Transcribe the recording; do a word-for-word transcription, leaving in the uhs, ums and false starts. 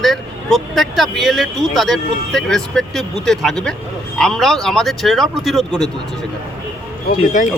প্রত্যেকটা BLA two তাদের প্রত্যেক রেসপেক্টিভ বুথে থাকবে। আমরাও, আমাদের ছেলেরাও প্রতিরোধ গড়ে তুলছে সেখানে।